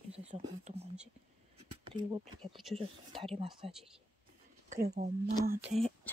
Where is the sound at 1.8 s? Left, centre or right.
Centre.